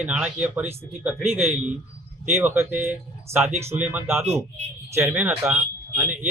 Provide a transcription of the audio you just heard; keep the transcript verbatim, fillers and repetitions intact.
નાણાકીય પરિસ્થિતિ કથળી ગયેલી તે વખતે સાદિક સુલેમાન દાદુ ચેરમેન હતા અને એ.